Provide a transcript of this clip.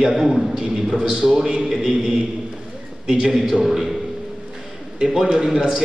Adulti, di professori e di genitori. E voglio ringraziare.